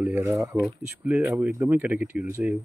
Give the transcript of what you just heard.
लिएर अब स्कुले अब एकदमै केटाकेटीहरू चाहिँ।